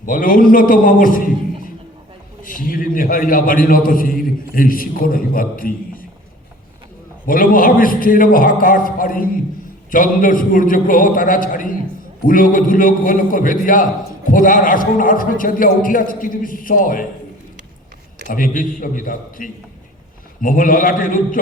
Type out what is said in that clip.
বল উন্নত মম শির, শির নেহারিয়া বাড়ি নত শির এই শিখর হিমাদ্রির। বল মহাবিশ্বের মহাকাশ ফাড়ি, চন্দ্র সূর্য গ্রহ তারা ছাড়ি, পুলক ধুলক গোলক ভেদিয়া, খোদার আসন আসন ছেদিয়া উঠিয়াছে কি বিস্ময়। আমি বিশ্ববিধাত্রী, মম ললাটে রুদ্র।